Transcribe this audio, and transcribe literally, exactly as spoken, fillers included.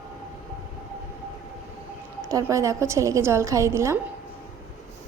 তারপরে দেখো ছেলেকে জল খাইয়ে দিলাম।